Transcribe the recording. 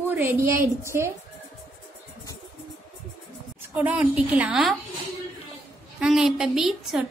Ready ஆயிடுச்சு. கூட ஒட்டிக்கலாம். நாங்கள் இப்போ பீட்ஸ்.